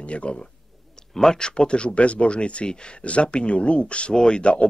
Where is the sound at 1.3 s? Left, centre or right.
Left.